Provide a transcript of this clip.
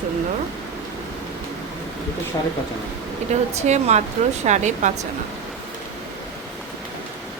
সুন্দর। এটা 5.5 আনা। এটা হচ্ছে মাত্র 5.5 আনা।